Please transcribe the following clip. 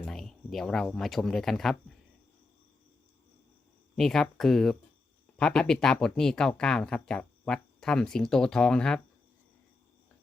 ไหน เดี๋ยวเรามาชมด้วยกันครับ นี่ครับคือ พระปิดตาปลดหนี้99นะครับ จากวัดถ้ำสิงโตทองนะครับ